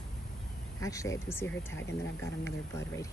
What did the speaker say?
Actually, I do see her tag, and then I've got another bud right